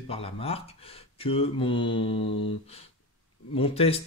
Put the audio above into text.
Par la marque, que mon test.